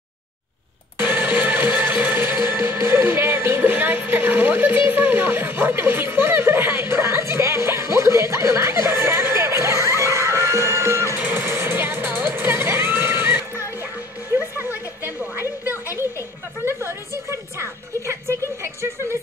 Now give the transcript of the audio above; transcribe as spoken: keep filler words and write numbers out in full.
ねえ、 B 組のあいつったらほんと小さいの。入っても気づかないくらい。マジでもっとでかいのないのかしらって。やっぱ大きさ。 Oh yeah, he was hung like a thimble. I didn't feel anything, but from the photos you couldn't tell. He kept taking pictures from this.